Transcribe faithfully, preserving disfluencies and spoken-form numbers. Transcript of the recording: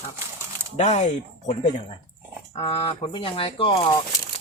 ครับ ได้ผลเป็นอย่างไร อ่าผลเป็นยังไงก็